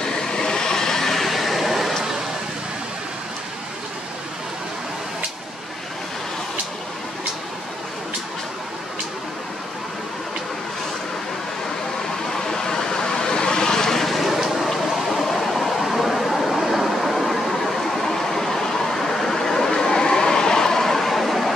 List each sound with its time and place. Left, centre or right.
0.0 s vehicle: left; by 2.0 s centre
12.3 s vehicle: centre
14.4 s a sound: centre